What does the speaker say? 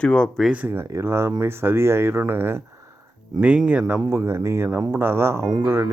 பேசுங்க. எல்லாருமே சரியாயிரும்னு நீங்கள் நம்புங்க. நீங்கள் நம்பினா தான் அவங்கள.